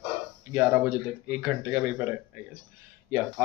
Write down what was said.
11 बजे तक, 1 घंटे का पेपर है I guess. या।